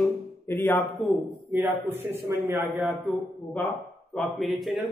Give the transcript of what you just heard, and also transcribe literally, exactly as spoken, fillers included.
यदि आपको मेरा क्वेश्चन समझ में आ गया तो होगा तो आप मेरे चैनल।